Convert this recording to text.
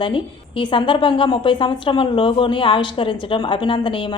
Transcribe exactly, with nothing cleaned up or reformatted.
ఈ సందర్భంగా ముప్పై సంవత్సరముల లోగోని ఆవిష్కరించడం అభినందనీయమని.